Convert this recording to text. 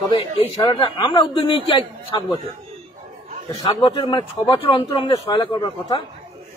তবে এই শ্যাওলাটা আমরা উদ্যোগ নিয়েছি আজ 7 বছর। 7 বছর মানে 6 বছর অন্তর আমাদের সয়লা করবার কথা।